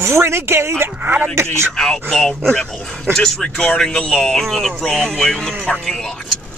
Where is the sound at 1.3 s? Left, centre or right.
Right.